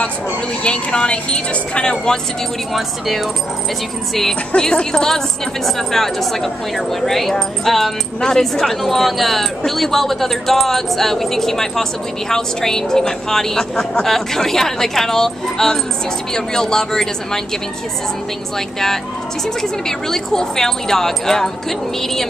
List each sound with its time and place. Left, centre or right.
0.7 s a woman's voice: centre
4.1 s speech: centre
4.6 s speech: centre
19.6 s speech: centre